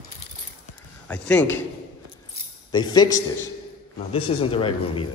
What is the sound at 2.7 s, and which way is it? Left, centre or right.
Speech, centre.